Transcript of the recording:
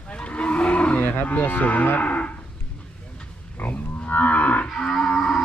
นี่นะครับเลือดสูงครับ